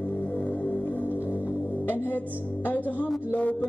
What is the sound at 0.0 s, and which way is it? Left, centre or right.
Music, left.